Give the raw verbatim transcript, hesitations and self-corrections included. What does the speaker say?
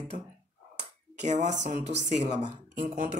Que é o assunto sílaba. Encontro.